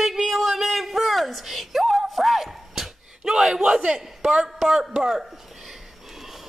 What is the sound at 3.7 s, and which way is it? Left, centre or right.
Speech, right.